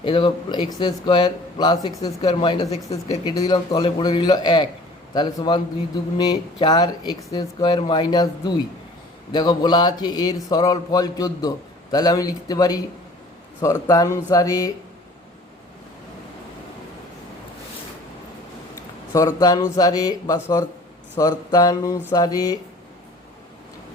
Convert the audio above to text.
এই দেখো, x square plus x square minus x square কেটে দিলাম, তলে পড়ে রইল এক। তাহলে সমান দুই দুগুণে চার x square minus দুই। দেখো, বলা আছে এর সরল ফল 14। তাহলে আমি লিখতে পারি শর্তানুসারে বা শর্তানুসারে।